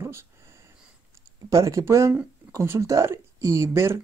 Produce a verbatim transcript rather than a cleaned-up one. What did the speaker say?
Para que puedan consultar y ver.